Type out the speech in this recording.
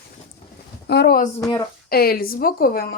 Розмір L з боковими.